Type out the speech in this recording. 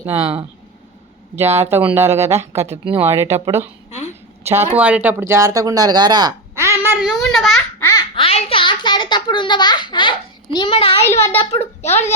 జాగ్రత్తగా ఉండాలి కదా కత్తిని వాడేటప్పుడు, చాకు వాడేటప్పుడు జాగ్రత్తగా ఉండాలి గారా. మరి నువ్వు ఉండవా? ఆయిల్తో ఆటలాడేటప్పుడు ఉండవా? నీ మన ఆయిల్ పడ్డప్పుడు ఎవరు?